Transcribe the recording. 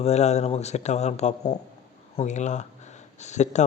வேறு அது நமக்கு செட் ஆகுதான்னு பார்ப்போம். ஓகேங்களா? செட்.